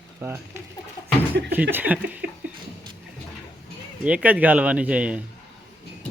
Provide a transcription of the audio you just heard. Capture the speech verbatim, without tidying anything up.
વાહ. ખીચા એક જ ઘાલવાની છે અહીંયા.